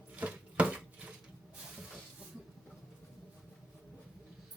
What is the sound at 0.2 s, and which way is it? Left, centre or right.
Chopping, centre.